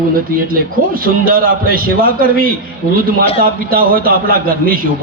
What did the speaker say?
નથી. એટલે ખૂબ સુંદર આપણે સેવા કરવી. વૃદ્ધ માતા પિતા હોય તો આપણા ઘરની શોભા.